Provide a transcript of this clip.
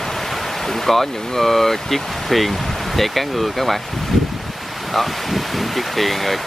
Cũng có những chiếc thuyền chạy cá ngừ các bạn. Đó, những chiếc thuyền.